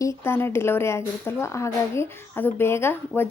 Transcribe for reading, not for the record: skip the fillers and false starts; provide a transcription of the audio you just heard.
ಈಗ ತಾನೇ ಡೆಲಿವರಿ ಆಗಿರುತ್ತಲ್ವ, ಹಾಗಾಗಿ ಅದು ಬೇಗ.